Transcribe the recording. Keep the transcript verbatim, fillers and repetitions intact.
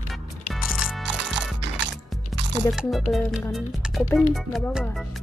Wajahku nggak kelihatan kan? Kuping nggak apa-apa.